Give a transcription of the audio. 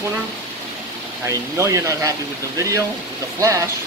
I know you're not happy with the video, with the flash.